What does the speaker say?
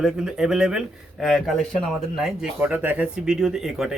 কিন্তু available collection আমাদের নাই, যে কটা দেখাচ্ছি ভিডিওতে এই কটা।